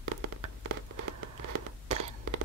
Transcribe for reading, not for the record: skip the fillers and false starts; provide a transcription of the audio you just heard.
Then.